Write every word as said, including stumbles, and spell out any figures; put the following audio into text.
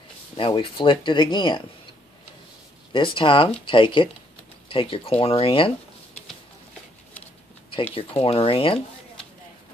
Now we flipped it again. This time, take it, take your corner in, take your corner in.